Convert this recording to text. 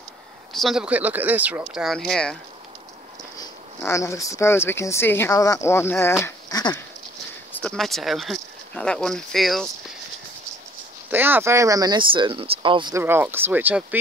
Just want to have a quick look at this rock down here. And I suppose we can see how that one, stubbed my toe, how that one feels. They are very reminiscent of the rocks which I've been.